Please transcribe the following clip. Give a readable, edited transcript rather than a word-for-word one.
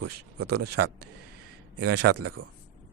21, কত হলো? 7। এখানে 7 লেখো।